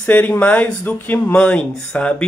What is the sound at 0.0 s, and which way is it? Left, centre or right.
Speech, centre.